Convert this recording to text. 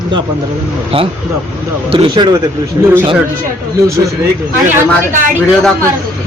10-15 जण. हा, तुम्ही शर्ट होते, blue shirt. Blue shirt. आणि आतमध्ये गाडी व्हिडिओ दाखवू. मारत होते.